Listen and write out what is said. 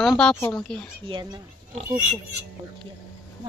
Ba pho ma khe.